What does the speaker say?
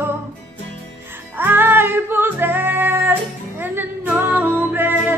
Hay poder en el nombre.